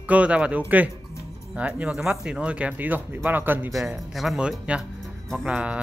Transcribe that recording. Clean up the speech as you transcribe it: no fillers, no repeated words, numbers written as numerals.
Cơ ra vào thì ok. Đấy, nhưng mà cái mắt thì nó hơi kém tí rồi, thì bác nào cần thì về thay mắt mới nha. Hoặc là.